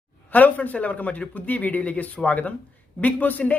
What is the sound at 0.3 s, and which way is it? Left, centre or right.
A woman's voice, left.